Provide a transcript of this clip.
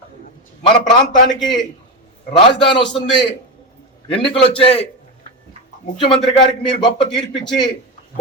మన ప్రాంతానికి రాజధాని వస్తుంది, ఎన్నికలు వచ్చాయి, ముఖ్యమంత్రి గారికి మీరు గొప్ప తీర్పిచ్చి.